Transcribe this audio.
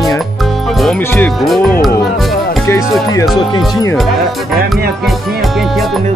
É? O homem chegou. O que é isso aqui? É sua quentinha? É a minha quentinha, quentinha do meu.